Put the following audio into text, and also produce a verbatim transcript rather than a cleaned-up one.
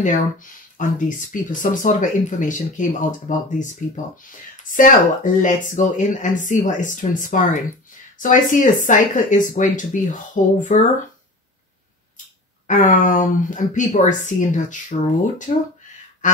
Down on these people. Some sort of information came out about these people. So let's go in and see what is transpiring. So I see the cycle is going to be over. Um, and people are seeing the truth.